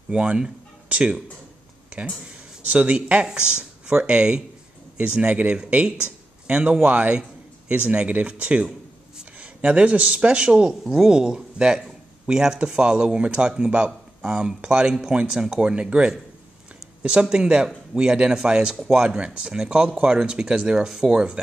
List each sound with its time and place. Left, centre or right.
0.1 s speech: right
2.7 s a man's voice: right; by 15.7 s centre
15.7 s speech: right